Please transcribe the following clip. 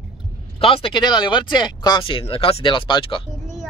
Kaj ste kaj delali v vrtcu? Kaj si delal s palčko?